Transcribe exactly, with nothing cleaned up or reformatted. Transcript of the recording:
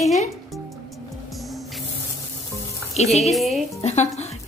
हैं। इसी के।